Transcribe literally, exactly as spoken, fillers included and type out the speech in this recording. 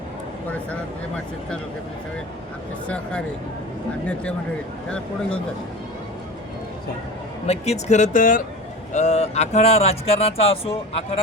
परिसरातले, माळशेज तालुक्यातले सगळे आमचे सहकारी आणि नेते मंडळी त्याला पुढे घेऊन जाते. नक्कीच, खरं तर अ, आखाडा राजकारणाचा असो, आखाडा.